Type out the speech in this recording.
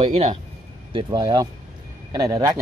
Mỹ nè, tuyệt vời không? Cái này là rác.